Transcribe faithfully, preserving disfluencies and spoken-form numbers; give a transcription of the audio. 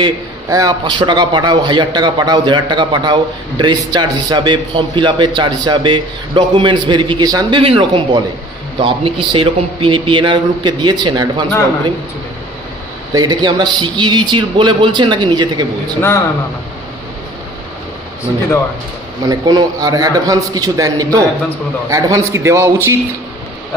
পাঁচশো টাকা পাঠাও, হাজার টাকা পাঠাও, দেড় হাজার টাকা পাঠাও, ড্রেস চার্জ হিসাবে, ফর্ম ফিল আপের চার্জ হিসাবে, ডকুমেন্টস ভেরিফিকেশান, বিভিন্ন রকম বলে। তো আপনি কি সেই রকম পিএনআর গ্রুপকে দিয়েছেন অ্যাডভান্স? না না, অগ্রিম? কিছু নেই। তা এটা কি আমরা শিখিয়ে দিয়েছি বলে বলছেন, নাকি নিজে থেকে বলছেন? না না না না, শিখিয়ে দেওয়া হয়নি। মানে কোনো আর না। অ্যাডভান্স কিছু দেননি তো? না, অ্যাডভান্স কোনো দেওয়া হয়নি। অ্যাডভান্স কি দেওয়া উচিত?